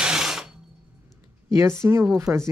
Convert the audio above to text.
E assim eu vou fazer.